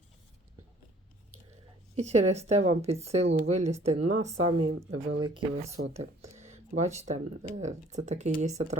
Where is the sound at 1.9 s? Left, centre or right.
Right.